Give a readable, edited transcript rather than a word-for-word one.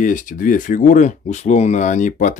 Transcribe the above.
Есть две фигуры, условно они по